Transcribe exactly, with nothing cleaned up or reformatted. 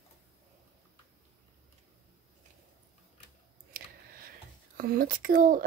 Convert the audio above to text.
Um, let's go.